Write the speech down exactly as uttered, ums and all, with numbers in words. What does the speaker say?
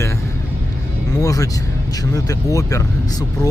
Можуть чинити опір, супротив.